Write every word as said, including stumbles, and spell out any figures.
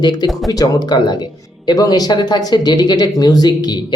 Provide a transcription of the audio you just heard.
দেখতে খুবই চমৎকার লাগে। এবং এর সাথে থাকছে ডেডিকেটেড মিউজিক কি।